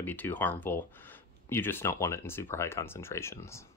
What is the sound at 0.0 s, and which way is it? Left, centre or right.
Speech, centre.